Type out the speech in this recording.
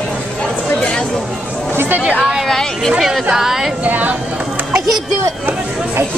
It's bedazzled. You said your eye, right? Get Taylor's eye. Yeah. I can't do it.